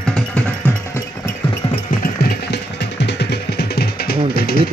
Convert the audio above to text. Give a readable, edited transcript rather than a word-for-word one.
(no speech)